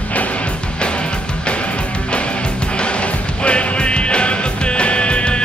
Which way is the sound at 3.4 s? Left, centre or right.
Left.